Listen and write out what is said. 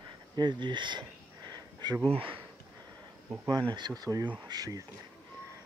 Я здесь живу буквально всю свою жизнь.